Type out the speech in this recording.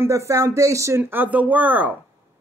The foundation of the world.